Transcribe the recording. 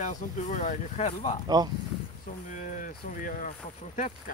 En som du och jag äger själva. Ja. Som vi har fått från Tetka.